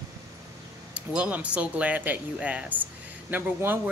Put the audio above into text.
Well, I'm so glad that you asked. Number one, we're